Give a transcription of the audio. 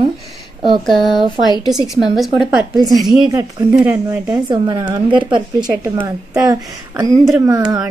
ఒక 5 to 6 members కూడా purple sari కట్టుకున్నారు అనమాట. సో మా నాన్నగారు పర్పుల్ షర్ట్, మా అత్త, అందరూ మా.